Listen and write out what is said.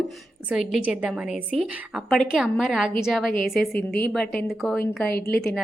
So idli చేద్దామనేసి అప్పటికే అమ్మ రాగి జావ చేసేసింది. బట్ ఎందుకో ఇంకా ఇడ్లీ.